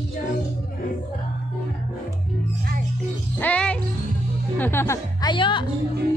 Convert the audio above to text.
Hey. Ayo.